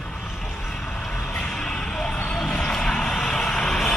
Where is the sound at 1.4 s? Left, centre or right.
Left.